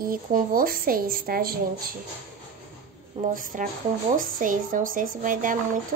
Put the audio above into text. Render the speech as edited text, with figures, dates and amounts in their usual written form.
E com vocês, tá, gente? Mostrar com vocês. Não sei se vai dar muito.